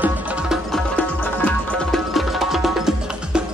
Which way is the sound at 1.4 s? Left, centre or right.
Centre.